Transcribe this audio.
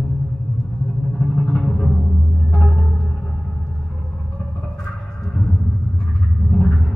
(no speech)